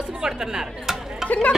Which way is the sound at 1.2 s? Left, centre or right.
Left.